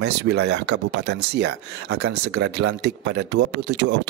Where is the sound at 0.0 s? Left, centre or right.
Right.